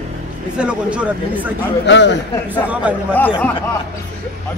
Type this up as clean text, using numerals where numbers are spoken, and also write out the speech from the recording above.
Eza eloko njora abimisaki biso toza baanimateur.